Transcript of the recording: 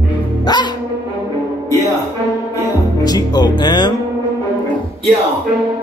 Ah! Yeah. GOM. Yeah.